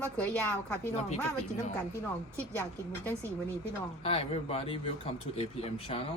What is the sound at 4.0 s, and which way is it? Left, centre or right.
Speech, centre.